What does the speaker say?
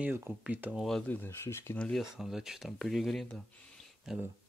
Купить там воды, да, Шишкина лес, там, да, что там, Пилигрим, там, это.